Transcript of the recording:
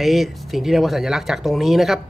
สิ่งที่เรียกว่าสัญลักษณ์จากตรงนี้นะครับ